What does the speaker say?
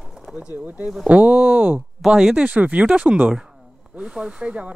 ওই যে ওইটাই। ও বাহ, এতে ভিউটা সুন্দর। ওই ফলসটাই যাওয়ার।